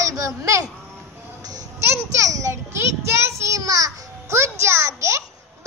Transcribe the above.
Album में। चंचल लड़की जैसी माँ खुद जागे।